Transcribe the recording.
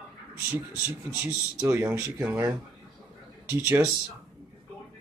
She's still young. She can learn. Teach us.